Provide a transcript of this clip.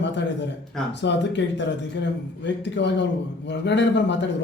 ಮಾತಾಡಿದ್ದಾರೆ. ಸೊ ಅದಕ್ಕೆ ಹೇಳ್ತಾರೆ ಅದು, ಯಾಕಂದ್ರೆ ವೈಯಕ್ತಿಕವಾಗಿ ಅವರು ಹೊರಗಡೆ ಬಂದು ಮಾತಾಡಿದ್ರು.